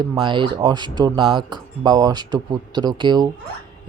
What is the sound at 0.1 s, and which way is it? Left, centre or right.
Speech, centre.